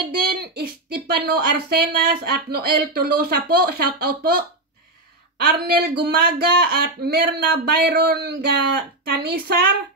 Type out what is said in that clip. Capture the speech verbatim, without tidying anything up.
Din Estefano Arsenas at Noel Tolosa po, shout out po. Arnel Gumaga at Mirna Byron Ga- Canisar.